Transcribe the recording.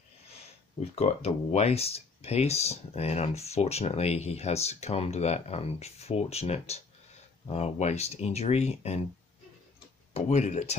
We've got the waist piece, and unfortunately he has succumbed to that unfortunate waist injury, and boy did it